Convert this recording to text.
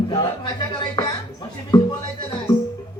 भाषा करायच्या, म्हशी बिशी बोलायचं नाही.